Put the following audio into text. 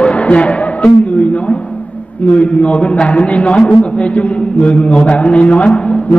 Dạ, cái người nói, người ngồi bên bàn bên đây nói uống cà phê chung, người ngồi bàn bên đây nói.